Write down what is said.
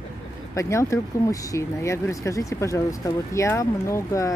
Поднял трубку мужчина. Я говорю, скажите, пожалуйста, вот я много